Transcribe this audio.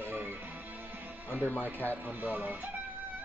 Under My Cat Umbrella.